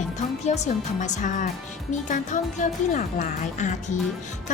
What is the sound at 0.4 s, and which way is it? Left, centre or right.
Speech, left.